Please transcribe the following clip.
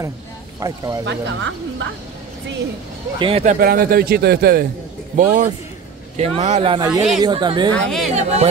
Ay, cabal. Va. Sí. ¿Quién está esperando este bichito de ustedes? ¿Vos? ¿Quién más? La Nayeli dijo también. Pues.